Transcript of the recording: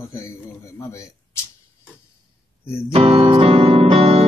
Okay, my bad.